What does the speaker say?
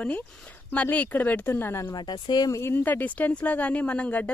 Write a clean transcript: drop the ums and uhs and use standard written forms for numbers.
మళ్ళీ ఇక్కడ పెడుతున్నాను అనమాట. సేమ్ ఇంత డిస్టెన్స్లో కానీ మనం గడ్డ.